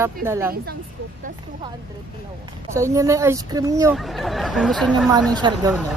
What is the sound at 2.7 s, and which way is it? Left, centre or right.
Speech, centre.